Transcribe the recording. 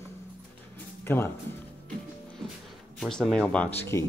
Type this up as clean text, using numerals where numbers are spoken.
Come on. Where's the mailbox key?